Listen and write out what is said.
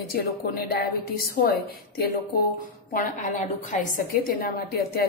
જે લોકોને ડાયાબિટીસ હોય તે લોકો પણ આ લાડુ ખાઈ શકે. તેના માટે અત્યારે.